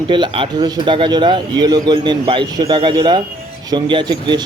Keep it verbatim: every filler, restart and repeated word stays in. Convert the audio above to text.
আঠেরোশো টাকা জোড়া, ইয়েলো গোল্ডেন বাইশশো টাকা জোড়া, সঙ্গে আছে ক্রেস্ট।